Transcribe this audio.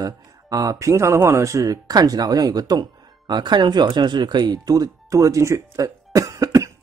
啊，平常的话呢是看起来好像有个洞啊，看上去好像是可以嘟得进去。